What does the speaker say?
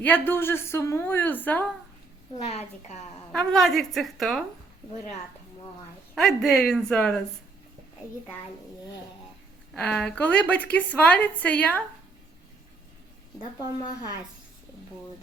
Я дуже сумую за. Владика. А Владік це хто? Брат мой. А де він зараз? Віталій. Коли батьки сваряться, я Допомагати буду.